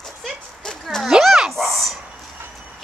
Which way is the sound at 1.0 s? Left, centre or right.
Centre.